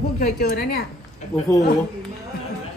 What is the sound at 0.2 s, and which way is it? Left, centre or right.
Speech, left.